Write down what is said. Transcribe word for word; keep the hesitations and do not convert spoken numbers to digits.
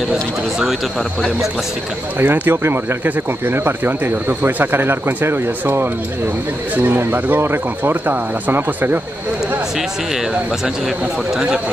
Entre os oito para podermos classificar. Hay un objetivo primordial que se cumplió en el partido anterior, que fue sacar el arco en cero, y eso, eh, sin embargo, reconforta a la zona posterior. Sí, sí, é bastante reconfortante.